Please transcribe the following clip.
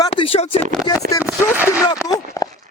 2026 roku.